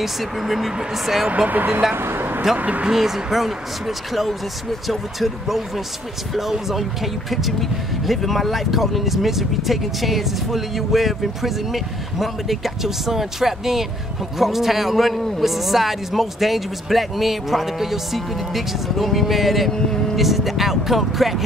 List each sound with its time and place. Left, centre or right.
0.0 s speech: centre
1.5 s speech: right
2.0 s vehicle: right
2.5 s speech: right
2.9 s speech: centre
6.7 s speech: centre